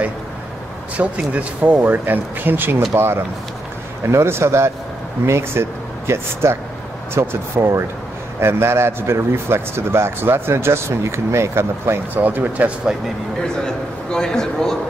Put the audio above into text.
Tilting this forward and pinching the bottom. And notice how that makes it get stuck tilted forward. And that adds a bit of reflex to the back. So that's an adjustment you can make on the plane. So I'll do a test flight maybe. Here's a, go ahead, is it rolling?